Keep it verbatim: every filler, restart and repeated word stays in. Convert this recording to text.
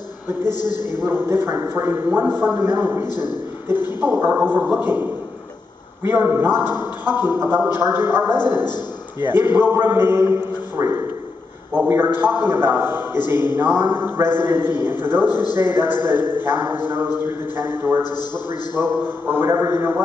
But this is a little different for a one fundamental reason that people are overlooking. We are not talking about charging our residents. Yeah. It will remain free. What we are talking about is a non-resident fee. And for those who say that's the camel's nose through the tent or it's a slippery slope or whatever, you know what?